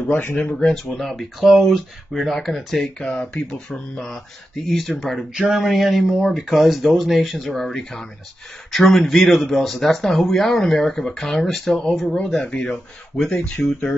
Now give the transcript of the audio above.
Russian immigrants will now be closed. We are not going to take people from the eastern part of Germany anymore because those nations are already communist. Truman vetoed the bill, so that's not who we are in America, but Congress still overrode that veto with a two-thirds.